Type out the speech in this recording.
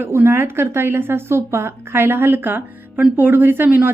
उन्हाळ्यात करता येईल असा सोपा, खायला हलका पण पोटभरीचा मेनू.